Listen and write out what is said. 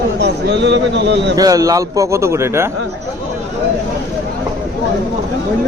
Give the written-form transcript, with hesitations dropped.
লাল পোয়া কত করে এটা?